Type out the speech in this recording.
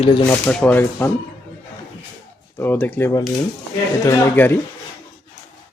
দিলে যেন আপনারা সবার আগে পান। তো দেখলে পারলেন এ ধরনের গাড়ি।